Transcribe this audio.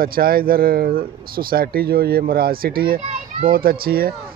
अच्छा है इधर सोसाइटी जो ये मराज सिटी है बहुत अच्छी है।